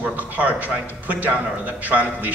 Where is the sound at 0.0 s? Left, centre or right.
Right.